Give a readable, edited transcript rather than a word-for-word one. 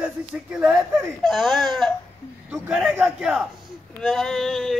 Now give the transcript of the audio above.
जैसी शक्ल है तेरी। हाँ। तू करेगा क्या? मैं।